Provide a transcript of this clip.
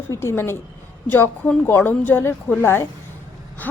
মানে যখন গরম জলের খোলায়।